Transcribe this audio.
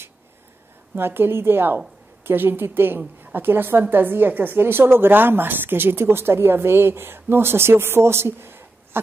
Não é aquele ideal que a gente tem, aquelas fantasias, aqueles hologramas que a gente gostaria de ver. Nossa, se eu fosse.